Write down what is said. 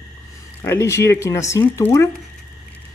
Aí ele gira aqui na cintura.